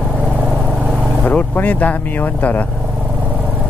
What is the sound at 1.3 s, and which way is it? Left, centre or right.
Speech, left.